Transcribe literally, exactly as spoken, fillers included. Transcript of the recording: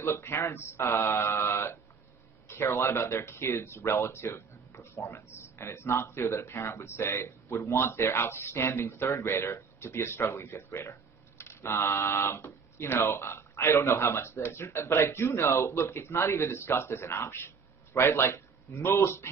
Look, parents uh, care a lot about their kids' relative performance, and it's not clear that a parent would say, would want their outstanding third grader to be a struggling fifth grader. Um, you know, I don't know how much that's, but I do know, look, it's not even discussed as an option, right? Like, most